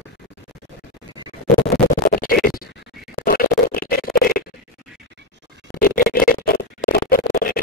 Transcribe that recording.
25।